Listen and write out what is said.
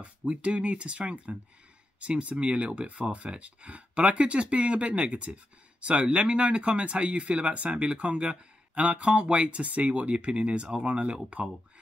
We do need to strengthen. Seems to me a little bit far-fetched. But I could just be a bit negative. So let me know in the comments how you feel about Sambi Lokonga. And I can't wait to see what the opinion is. I'll run a little poll.